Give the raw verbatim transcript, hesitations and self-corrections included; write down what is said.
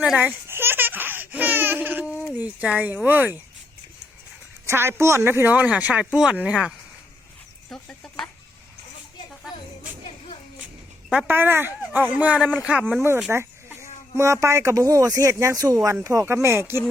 ได้ ดีใจเว้ย ชายป้วนนะพี่น้องนี่ค่ะชายป้วนนี่ค่ะ ตกไปตกไป ไปไปนะออกเมื่อได้มันค่ำมันมืดได้ เมื่อไปกับบุฮูว่าสิเฮ็ดหยังส่วนพ่อกับแม่กิน